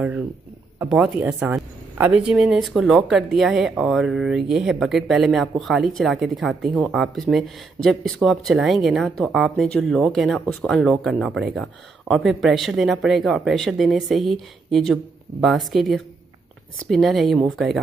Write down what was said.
बहुत ही आसान। अभी जी मैंने इसको लॉक कर दिया है और ये है बकेट। पहले मैं आपको खाली चला के दिखाती हूँ। आप इसमें जब इसको आप चलाएंगे ना तो आपने जो लॉक है ना उसको अनलॉक करना पड़ेगा और फिर प्रेशर देना पड़ेगा, और प्रेशर देने से ही ये जो बास्केट या स्पिनर है ये मूव करेगा।